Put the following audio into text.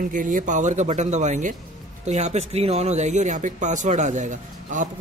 के लिए पावर का बटन दबाएंगे तो यहाँ पे स्क्रीन ऑन हो जाएगी और यहाँ पे एक पासवर्ड आ जाएगा। आपको।